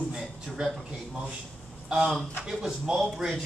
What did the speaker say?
Movement to replicate motion. It was Muybridge.